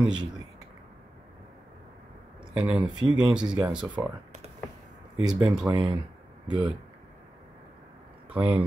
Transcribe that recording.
The G League. And in the few games he's gotten so far, he's been playing good. Playing